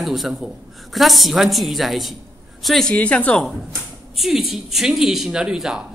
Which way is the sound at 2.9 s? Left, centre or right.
Centre.